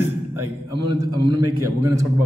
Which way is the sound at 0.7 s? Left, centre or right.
Right.